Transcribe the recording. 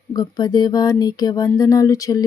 గొప్ప దేవా, నీకే వందనాలు.